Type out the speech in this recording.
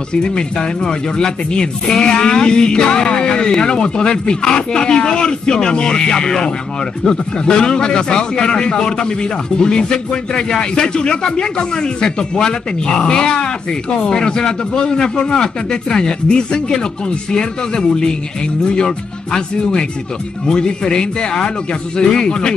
Inventada en Nueva York, La Teniente. ¡Qué asco! Carolina lo botó del pico. Hasta divorcio, mi amor, se habló. Mi amor. Pero no están casados. Pero no importa mi vida. Bulín se encuentra ya y se chuleó también con el... Se topó a la Teniente. ¡Qué asco! Sí, pero se la topó de una forma bastante extraña. Dicen que los conciertos de Bulín en New York han sido un éxito, muy diferente a lo que ha sucedido con los